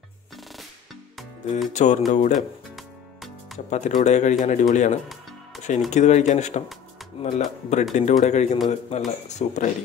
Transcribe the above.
ഇത് ചോറിന്റെ കൂടെ ചപ്പാത്തിയുടെ കൂടെ കഴിക്കാൻ അടിപൊളിയാണ്. പക്ഷേ എനിക്കിത് കഴിക്കാൻ ഇഷ്ടം നല്ല ബ്രെഡിന്റെ കൂടെ കഴിക്കുന്നത് നല്ല സൂപ്പറായിരിക്കും.